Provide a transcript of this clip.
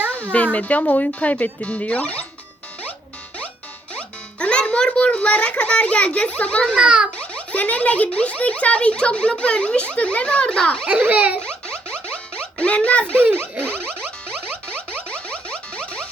Değmedi ama oyun kaybettin diyor. Ömer mor morlara kadar geleceğiz, tamam mı? Seninle gitmiştik tabii, çok noob ölmüştün değil mi orada? Evet. Ömer ne yaptın?